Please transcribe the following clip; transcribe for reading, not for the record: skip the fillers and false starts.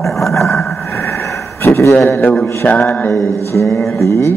တယ်မလား။ ဖြစ်ပျက်လှုပ်ရှားနေခြင်းသည်